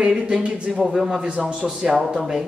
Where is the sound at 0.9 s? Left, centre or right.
Centre.